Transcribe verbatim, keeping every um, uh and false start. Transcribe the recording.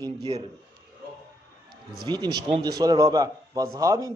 Der zweiten Stunde. السؤال الرابع، was haben.